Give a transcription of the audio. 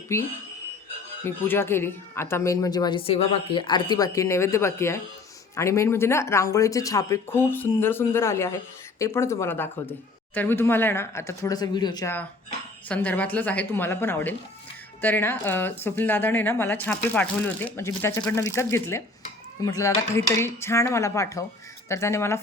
मी पूजा केली. आता मेन म्हणजे माझी सेवा बाकी आहे, आरती बाकी आहे, नैवेद्य बाकी आहे आणि मेन म्हणजे ना रांगोळीचे छापे खूप सुंदर सुंदर आले आहे, ते पण तुम्हाला दाखवते. तर मी तुम्हाला आहे ना आता थोडंसं व्हिडिओच्या संदर्भातलंच आहे, तुम्हाला पण आवडेल. तर आहे ना स्वप्नील दादाने ना मला छापे पाठवले होते, म्हणजे मी त्याच्याकडनं विकत घेतले. मी म्हटलं, दादा, काहीतरी छान मला पाठव. तर त्याने मला.